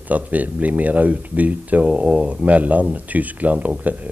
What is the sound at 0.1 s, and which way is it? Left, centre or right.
Speech, right.